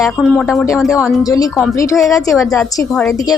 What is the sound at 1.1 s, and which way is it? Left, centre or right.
A woman's voice, centre.